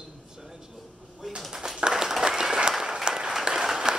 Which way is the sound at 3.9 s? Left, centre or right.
Right.